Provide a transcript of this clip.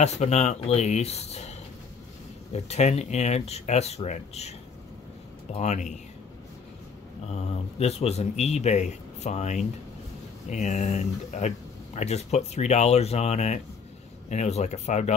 Last but not least, the 10-inch S-wrench, Bonney. This was an eBay find, and I just put $3 on it, and it was like a $5